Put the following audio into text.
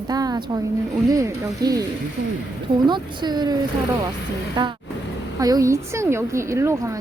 저희는 오늘 여기 도너츠를 사러 왔습니다. 아, 여기 2층 여기 일로 가면.